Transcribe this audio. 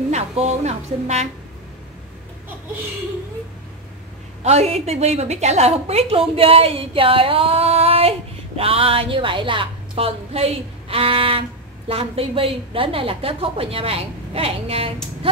Nào cô, nào học sinh ta? Ơi, tivi mà biết trả lời không biết luôn, ghê vậy trời ơi. Rồi như vậy là phần thi làm tivi đến đây là kết thúc rồi nha bạn. Các bạn thích.